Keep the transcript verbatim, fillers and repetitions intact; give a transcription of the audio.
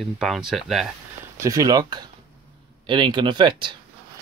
Balance it there. So if you look, it ain't gonna fit.